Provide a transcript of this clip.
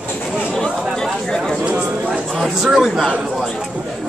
Does it really matter, like,